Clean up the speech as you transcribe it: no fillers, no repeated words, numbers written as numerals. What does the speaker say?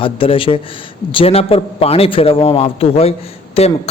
હાથ ધરે છે, જેના પર પાણી ફેરવવામાં આવતું હોય તેમ.